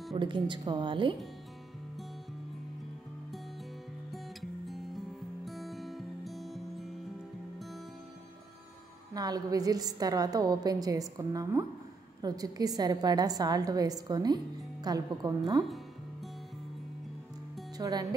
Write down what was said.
ఉడికించుకోవాలి. 4 విజిల్స్ తర్వాత ఓపెన్ చేసుకున్నాము. రుచికి సరిపడా సాల్ట్ వేసుకొని కలుపుకుందాం. చూడండి.